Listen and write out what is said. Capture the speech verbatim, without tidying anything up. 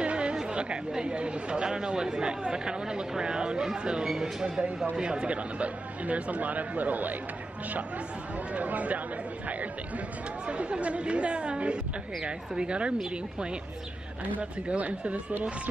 Okay, I don't know what's next. I kind of want to look around until we have to get on the boat. And there's a lot of little like shops down this entire thing. So I think I'm gonna do that. Okay guys, so we got our meeting point. I'm about to go into this little store.